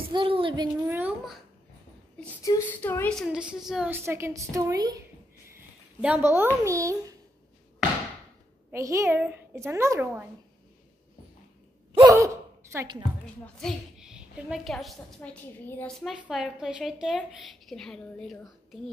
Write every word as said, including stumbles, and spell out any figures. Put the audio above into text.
This is the living room. It's two stories, and this is a second story. Down below me, right here, is another one. It's like, no, there's nothing. Here's my couch, that's my T V, that's my fireplace right there. You can hide a little thingy.